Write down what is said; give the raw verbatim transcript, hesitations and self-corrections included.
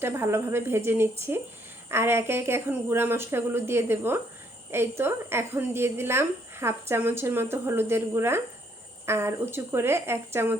ভালোভাবে ভেজে নিচ্ছি। আর একে একে এখন গুঁড়া মশলাগুলো দিয়ে দেব। এই তো এখন দিয়ে দিলাম হাফ চামচের মতো হলুদের গুঁড়া আর উঁচু করে এক চামচ।